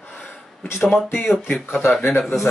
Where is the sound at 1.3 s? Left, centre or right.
Centre.